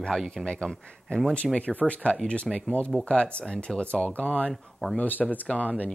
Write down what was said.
How you can make them. And once you make your first cut, you just make multiple cuts until it's all gone or most of it's gone. Then